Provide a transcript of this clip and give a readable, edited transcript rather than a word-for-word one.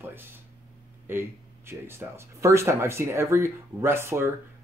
Place. AJ Styles. First time I've seen every wrestler.